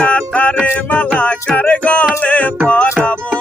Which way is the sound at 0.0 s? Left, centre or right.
Left.